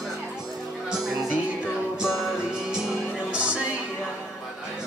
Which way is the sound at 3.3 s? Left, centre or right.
Centre.